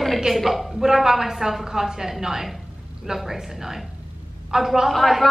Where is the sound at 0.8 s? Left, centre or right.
Centre.